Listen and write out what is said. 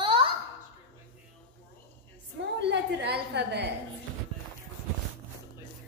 Small letter alphabet.